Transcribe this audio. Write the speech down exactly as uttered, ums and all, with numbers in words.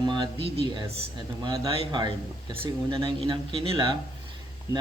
Mga D D S, itong mga diehard, kasi una nang inangkin nila.